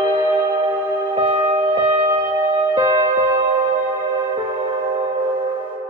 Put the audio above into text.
(no speech)